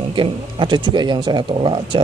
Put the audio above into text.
Mungkin ada juga yang saya tolak.